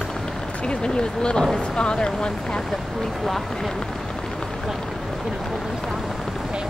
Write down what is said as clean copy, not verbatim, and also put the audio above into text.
Because when he was little, his father once had the police lock him in, like, in a holding cell.